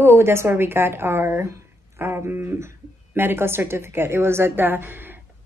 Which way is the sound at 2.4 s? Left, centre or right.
Right.